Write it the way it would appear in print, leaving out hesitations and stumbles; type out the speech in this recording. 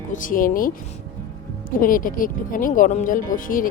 গুছিয়ে নিই। এবার এটাকে একটুখানি গরম জল বসিয়ে।